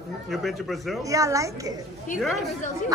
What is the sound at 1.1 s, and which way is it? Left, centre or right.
Speech, centre.